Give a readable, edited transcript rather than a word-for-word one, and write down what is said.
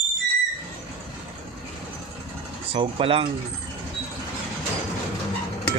Sahog pa lang.